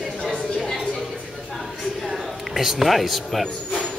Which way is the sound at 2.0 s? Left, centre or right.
Centre.